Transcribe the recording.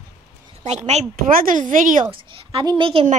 Like my brother's videos. I be making my